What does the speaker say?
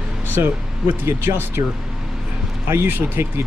So with the adjuster, I usually take the